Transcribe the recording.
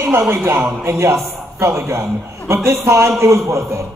My way down, and yes, fell again. But this time, it was worth it.